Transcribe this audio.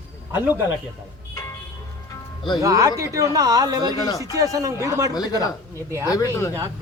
ಅಲ್ಲೂ ಗಲಾಟೆ ಅಂತ. ಅಲ್ಲ, ಆಟಿಟ್ಯೂಡ್ನ ಆ ಲೆವೆಲ್ ಸಿಚುಯೇಷನ್ ಹಂಗೆ ಬಿಲ್ಡ್ ಮಾಡ್ಬಿಟ್ಟಿದ್ದಾರೆ. ದಯವಿಟ್ಟು.